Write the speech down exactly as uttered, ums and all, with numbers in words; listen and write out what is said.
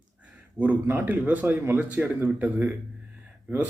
ஒரு நாட்டில் விவசாயம் வளர்ச்சி அடைந்து விட்டது. விவசாய.